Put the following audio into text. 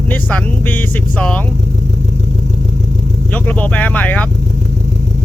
นิสสัน B12 ยกระบบแอร์ใหม่ครับ